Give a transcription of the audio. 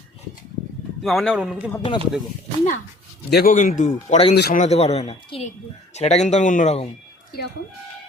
তুমি আমার না আবার অন্য কিছু ভাবছো না তো? দেখো। না। দেখো কিন্তু ওরা কিন্তু সামলাতে পারবে না। কি দেখবো? ছেলেটা কিন্তু আমি অন্যরকম। কিরকম?